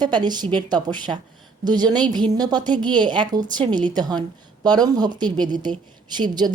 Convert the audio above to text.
পারে শিবের তপস্যা। দুজনেই ভিন্ন পথে গিয়ে এক উৎসে মিলিত হন পরম ভক্তির বেদিতে। শিব যদি